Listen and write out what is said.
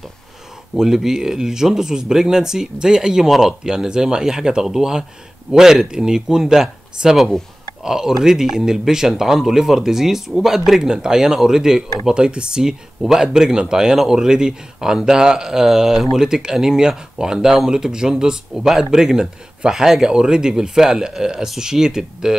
واللي ال jaundice with pregnancy زي اي مرض، يعني زي ما اي حاجة تاخدوها، وارد ان يكون ده سببه already ان ال patient عنده liver disease وبقت pregnant، عيانه already hepatitis C وبقت pregnant، عيانه already عندها hemolytic anemia وعندها hemolytic jaundice وبقت pregnant، فحاجه already بالفعل associated.